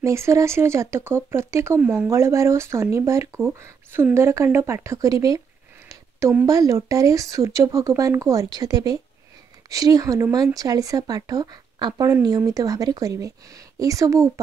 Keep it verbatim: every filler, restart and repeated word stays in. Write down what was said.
ମେଷ ରାଶିର ଜାତକ ପ୍ରତ୍ୟେକ ମଙ୍ଗଳବାର ଓ ଶନିବାରକୁ ସୁନ୍ଦରକାଣ୍ଡ ପାଠ କରିବେ। ତମ୍ବା ଲୋଟାରେ ସୂର୍ଯ୍ୟ ଭଗବାନଙ୍କୁ ଅର୍ଘ୍ୟ ଦେବେ। ଶ୍ରୀ ହନୁମାନ ଚାଳିଶା ପାଠ ଆପଣ ନିୟମିତ ଭାବରେ କରିବେ। ଏସବୁ।